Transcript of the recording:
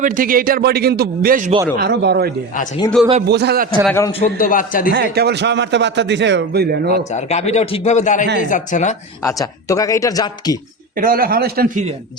থেকে এটার বডি কিন্তু বেশ বড়। আরো বড় আইডিয়া। আচ্ছা, কিন্তু ওইভাবে বোঝা যাচ্ছে না, কারণ সদ্য বাচ্চা দিছে। হ্যাঁ, কেবল সব মারতে বাচ্চা দিছে, বুঝলেন ও। আচ্ছা, আর গাভীটাও ঠিকভাবে দাঁড়াইতেই যাচ্ছে না। আচ্ছা, তো কাকা এটার জাত কি? এটা হলো হলস্টাইন ফ্রিজিয়ান।